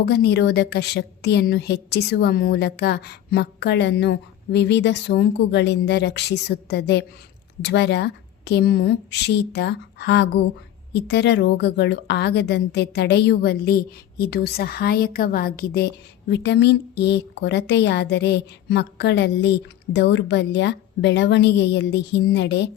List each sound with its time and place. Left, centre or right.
0.0 s a woman's voice: left